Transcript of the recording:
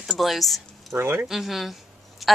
The blues. Really? Mm-hmm.